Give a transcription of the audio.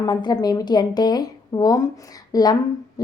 మంత్రం ఏమిటి అంటే ఓం లం.